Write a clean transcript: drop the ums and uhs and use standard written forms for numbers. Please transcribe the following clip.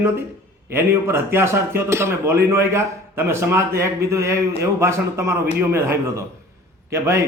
નહોતી? એની ઉપર અત્યાચાર થયો તો તમે બોલી ન ગયા. તમે સમાજને એક બીજું એવું ભાષણ તમારો વિડીયો મેં સાંભળ્યો હતો કે ભાઈ.